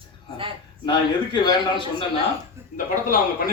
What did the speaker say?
நான் எதுக்கு வேண்டாம்னு சொன்னேன்னா, இந்த படத்தில் அவங்க பண்ணி.